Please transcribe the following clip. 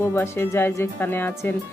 উপবাসে যায় যেখানে আছেন।